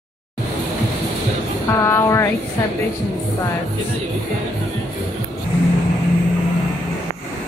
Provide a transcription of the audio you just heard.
Our exhibition site.